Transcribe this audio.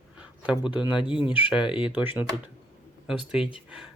Так буде надійніше і точно тут стоїть.